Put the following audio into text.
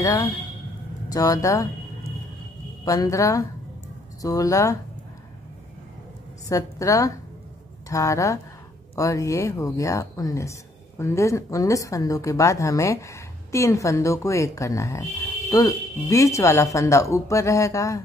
13, 14, 15, 16, 17, 18 और ये हो गया 19। 19 फंदों के बाद हमें 3 फंदों को एक करना है। तो बीच वाला फंदा ऊपर रहेगा।